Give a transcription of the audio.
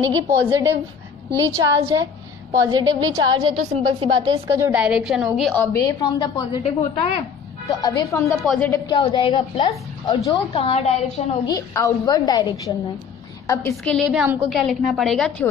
यानी कि positively charge है, पॉजिटिवली चार्ज है तो सिंपल सी बात है इसका जो डायरेक्शन होगी away from the positive होता है, तो away from the positive क्या हो जाएगा? प्लस, और जो कहाँ डायरेक्शन होगी? आउटवर्ड डायरेक्शन में। अब इसके लिए भी हमको क्या लिखना पड़ेगा?